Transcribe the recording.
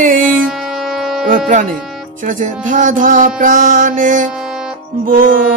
এবার প্রাণে, সেটা হচ্ছে ধা ধা প্রাণে।